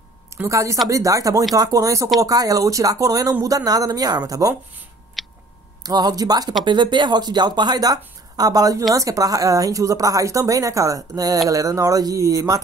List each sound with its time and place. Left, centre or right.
0.5 s a woman's voice: right
5.2 s tick: centre
5.9 s speech: right
6.6 s a woman's voice: right